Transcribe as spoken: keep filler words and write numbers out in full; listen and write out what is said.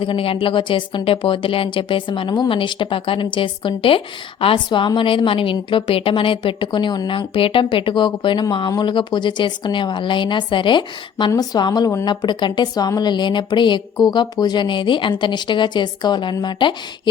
పదకొండు గంటలకు చేసుకుంటే పోద్దులే అని చెప్పేసి మనము మన ఇష్ట ప్రకారం చేసుకుంటే ఆ స్వామి అనేది మనం ఇంట్లో పీఠం అనేది పెట్టుకుని ఉన్నాం. పీఠం పెట్టుకోకపోయినా మామూలుగా పూజ చేసుకునే వాళ్ళైనా సరే మనము స్వాములు ఉన్నప్పుడు కంటే స్వాములు లేనప్పుడే ఎక్కువగా పూజ అనేది అంత నిష్టగా చేసుకోవాలన్నమాట.